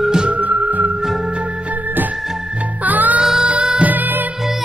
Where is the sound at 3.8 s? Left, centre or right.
Right.